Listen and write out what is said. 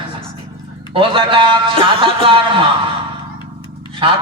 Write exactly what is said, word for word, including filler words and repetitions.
ও জায়গা সাত হাজার মা। সাত।